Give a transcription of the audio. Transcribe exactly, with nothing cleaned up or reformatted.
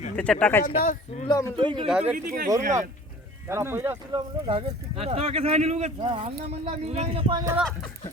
त्याच्यात टाकायचं का? सुरूला म्हणलो मी घागर तिकून भरून आण. त्याला पहिल्या सुरूला म्हणलो घागर तिकून आण. कसं आहे? अण्णा म्हणला मी नाही ना पाण्याला.